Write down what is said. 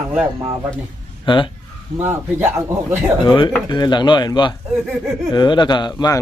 แล้วมาบัดนี้ ฮะ มาพยางออกแล้ว เออ เออ หลังน้อยเห็นบ่ เออ แล้วก็ม้าง